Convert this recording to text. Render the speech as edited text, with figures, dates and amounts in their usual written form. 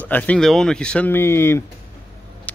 I think the owner, he sent me.